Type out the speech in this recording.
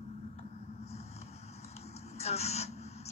ክንፍ።